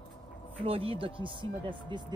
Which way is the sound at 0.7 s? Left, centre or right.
Centre.